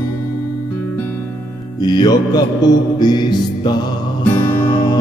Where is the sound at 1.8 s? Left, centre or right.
Centre.